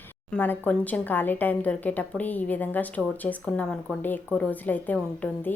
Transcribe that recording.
మనకు కొంచెం ఖాళీ టైం దొరికేటప్పుడు ఈ విధంగా స్టోర్ చేసుకున్నాం అనుకోండి, ఎక్కువ రోజులైతే ఉంటుంది.